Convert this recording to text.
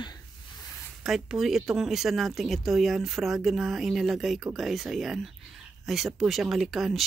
Kahit po itong isa nating ito, yan, frog na inilagay ko guys, ayan. Ay isa po siyang alicancia.